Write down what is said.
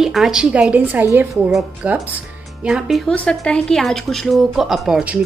आज की गाइडेंस आई है 4 ऑफ कप्स। यहाँ पे हो सकता है कि आज कुछ लोगों को अपॉर्चुनिटी।